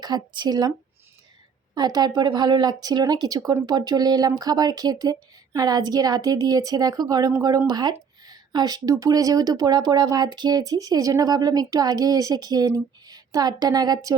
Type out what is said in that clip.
খাচ্ছিলাম। আর তারপরে ভালো লাগছিল না, কিছুক্ষণ পর চলে এলাম খাবার খেতে। আর আজকে রাতে দিয়েছে দেখো গরম গরম ভাত। আর দুপুরে যেহেতু পোড়া পোড়া ভাত খেয়েছি, সেই জন্য ভাবলাম একটু আগেই এসে খেয়ে নিই। তো 8টা নাগাদ।